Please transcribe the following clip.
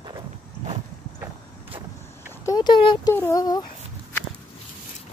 Do, do, do, do, do.